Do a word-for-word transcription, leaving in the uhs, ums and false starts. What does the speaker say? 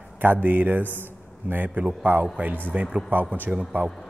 Cadeiras, né, pelo palco. Aí eles vêm para o palco, quando chega no palco,